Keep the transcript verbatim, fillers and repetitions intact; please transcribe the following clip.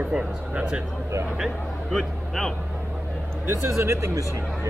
Performance, and that's it. Yeah. Okay, good. Now, this is a knitting machine.